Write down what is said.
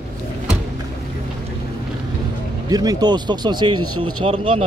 1998 жылы чыгарылган.